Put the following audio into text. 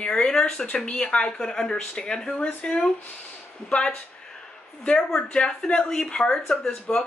Narrator, so to me, I could understand who is who, but there were definitely parts of this book.